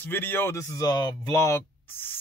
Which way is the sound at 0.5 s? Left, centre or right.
Left.